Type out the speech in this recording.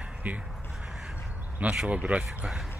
и нашего графика.